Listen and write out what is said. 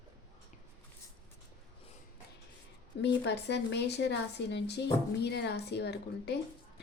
మీ person మేషరాశి నుంచి మీనరాశి వరకు ఉంటే.